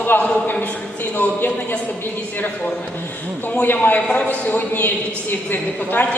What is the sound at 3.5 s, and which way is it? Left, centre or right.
A woman's voice, left.